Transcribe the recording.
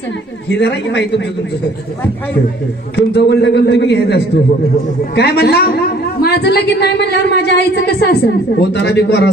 ही जरा की माहिती तुमचं तुमचं तुमचं वल्डगल तुम्ही घ्यायचा असतो. काय म्हणला? माझं लगीन नाही म्हणल्यावर माझ्या आईचं कसं असेल? होताना बी कोरा.